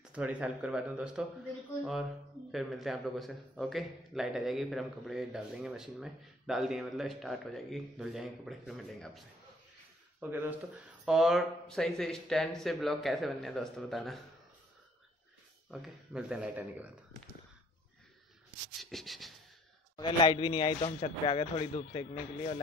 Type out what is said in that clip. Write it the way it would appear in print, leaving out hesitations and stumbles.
तो थोड़ी सी हेल्प करवा दूँ दोस्तों। बिल्कुल। और फिर मिलते हैं आप लोगों से। ओके, लाइट आ जाएगी फिर हम कपड़े डाल देंगे मशीन में, डाल दिए मतलब स्टार्ट हो जाएगी, धुल जाएंगे कपड़े, फिर मिलेंगे आपसे। ओके दोस्तों, और सही से स्टैंड से ब्लॉग कैसे बनने हैं दोस्तों बताना। ओके, मिलते हैं लाइट आने के बाद। अगर लाइट भी नहीं आई तो हम छत पे आ गए थोड़ी धूप सेकने के लिए। और।